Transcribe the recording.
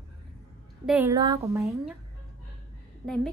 Đây là loa của máy nhé. Đây mic.